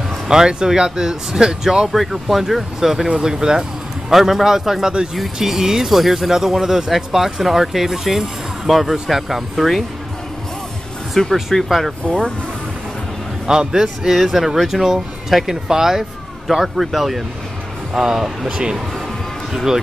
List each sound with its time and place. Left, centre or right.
0.3 s speech: centre
1.9 s speech: centre
11.2 s speech: centre
13.5 s speech: centre
19.5 s speech: centre